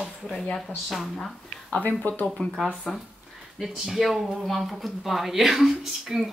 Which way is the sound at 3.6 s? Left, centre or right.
Centre.